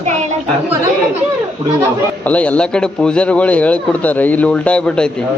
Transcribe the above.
ಅಲ್ಲ, ಎಲ್ಲ ಕಡೆ ಪೂಜಾರಿಗಳು ಹೇಳಿ ಕೊಡ್ತಾರೆ, ಇಲ್ಲಿ ಉಲ್ಟಾ ಆಗ್ಬಿಟ್ಟೈತಿ.